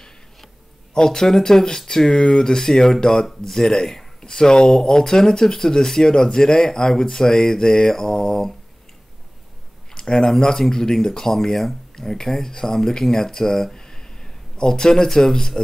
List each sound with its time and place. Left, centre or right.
0.9 s speech: left
4.6 s speech: centre
9.9 s speech: left
11.9 s speech: centre